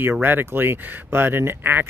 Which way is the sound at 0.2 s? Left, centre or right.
Right.